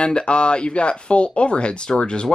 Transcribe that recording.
And you've got full overhead storage as well.